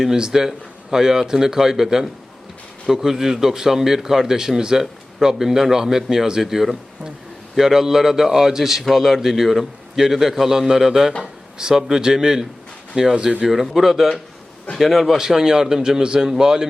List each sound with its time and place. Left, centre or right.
0.0 s speech: centre
12.9 s speech: right
13.5 s a man's voice: centre
15.2 s speech: centre